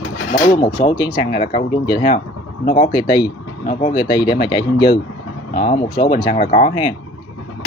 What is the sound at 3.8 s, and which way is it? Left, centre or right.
Speech, centre.